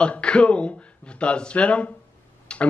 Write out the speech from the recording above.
акъл в тази сфера.